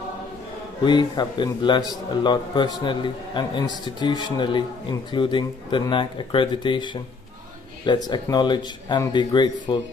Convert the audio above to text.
We have been blessed a lot personally and institutionally, including the NAAC accreditation. Let's acknowledge and be grateful.